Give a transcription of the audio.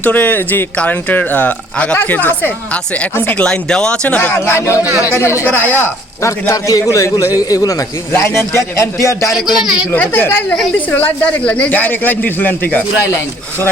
ভিতরে যে কারেন্টের আঘাত খেয়ে আছে, এখন কি লাইন দেওয়া আছে না? সরকারি লোকের আয়া। তার কি এগুলো এগুলো এগুলো নাকি? Line NTR direct line দিছিল, বুঝছেন? লাইন দিছিল, direct line. Direct line দিছিল এনটিকা।